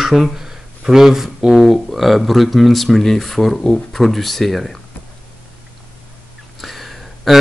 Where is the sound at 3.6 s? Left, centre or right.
Left.